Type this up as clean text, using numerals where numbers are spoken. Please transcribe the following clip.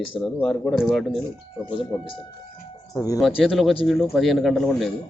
ఇస్తున్నాను. వారికి కూడా రివార్డు నేను ప్రపోజల్ పంపిస్తాను. మా చేతిలోకి వచ్చి వీళ్ళు 15 గంటలు కూడా లేదు.